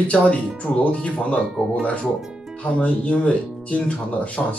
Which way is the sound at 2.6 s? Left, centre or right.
Left.